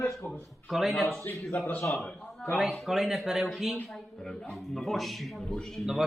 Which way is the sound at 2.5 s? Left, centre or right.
Centre.